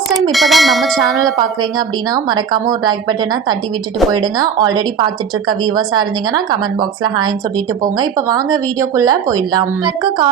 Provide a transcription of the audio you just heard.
Time இப்போ தான் நம்ம சேனலை பார்க்குறீங்க அப்படின்னா மறக்காம ஒரு லைக் பட்டனை தட்டி விட்டுட்டு போயிடுங்க. ஆல்ரெடி பார்த்துட்டு இருக்க வியூவர்ஸாக இருந்தீங்கன்னா கமெண்ட் பாக்ஸில் ஹாய்ன்னு சொல்லிட்டு போங்க. இப்போ வாங்க வீடியோக்குள்ளே போயிடலாம். இருக்க.